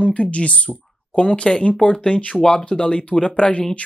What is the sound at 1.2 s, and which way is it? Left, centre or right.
Speech, left.